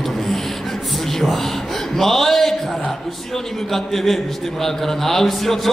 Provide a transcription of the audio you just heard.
次は前から後ろに向かってウェーブしてもらうからな。後ろ。